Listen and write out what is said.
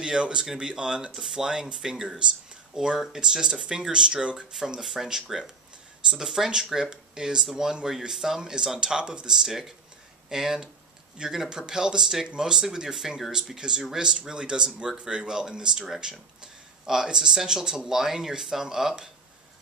Video is going to be on the flying fingers, or it's just a finger stroke from the French grip. So the French grip is the one where your thumb is on top of the stick and you're going to propel the stick mostly with your fingers because your wrist really doesn't work very well in this direction. It's essential to line your thumb up.